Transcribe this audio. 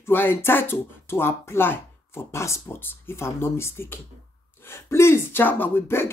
You are entitled to apply for passports, if I'm not mistaken. Please, Chairman, we beg.